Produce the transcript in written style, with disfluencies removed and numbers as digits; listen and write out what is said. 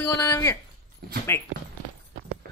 Going on over here? Bang.